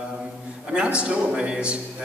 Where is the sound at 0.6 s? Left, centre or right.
Right.